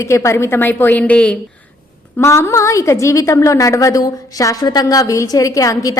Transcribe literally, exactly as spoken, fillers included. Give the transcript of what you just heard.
పరిమితమైపోయింది. మా అమ్మ ఇక జీవితంలో నడవదు, శాశ్వతంగా వీల్చైర్కే అంకితం.